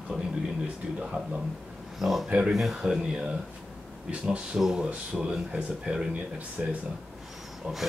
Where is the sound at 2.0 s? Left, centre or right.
Centre.